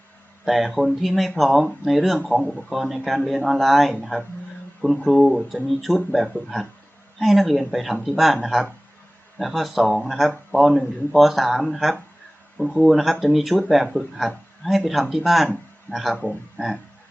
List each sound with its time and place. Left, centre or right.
0.4 s speech: centre
9.4 s speech: centre
16.1 s speech: left